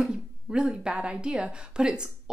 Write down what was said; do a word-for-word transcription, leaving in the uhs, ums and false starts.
Really bad idea, but it's